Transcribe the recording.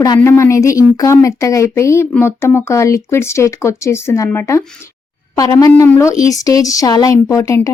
ఇప్పుడు అన్నం అనేది ఇంకా మెత్తగా అయిపోయి మొత్తం ఒక లిక్విడ్ స్టేట్కి వచ్చేస్తుంది అనమాట. పరమన్నంలో ఈ స్టేజ్ చాలా ఇంపార్టెంట్.